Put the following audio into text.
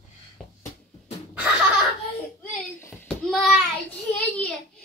My.